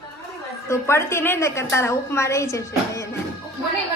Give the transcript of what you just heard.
તું પડતી નહીં ને કે તારા ઉપમા રહી જશે એને.